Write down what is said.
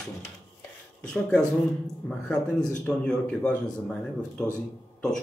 Защо казвам Манхатън и защо Ню Йорк е важен за мен в този точно